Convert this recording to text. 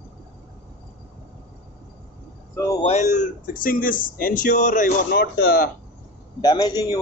So while fixing this, ensure you are not damaging